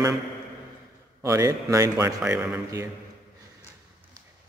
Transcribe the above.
mm और ये 9.5 mm की है।